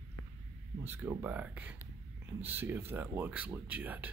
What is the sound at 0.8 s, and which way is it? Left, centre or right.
Speech, centre.